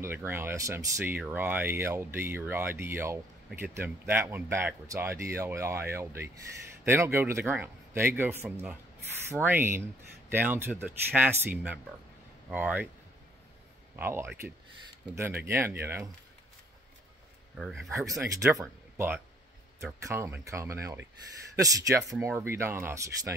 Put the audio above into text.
To the ground, SMC or ILD or IDL. I get them that one backwards, IDL and ILD. They don't go to the ground. They go from the frame down to the chassis member. All right. I like it. But then again, you know, everything's different, but they're commonality. This is Jeff from RV Diagnostics. Thank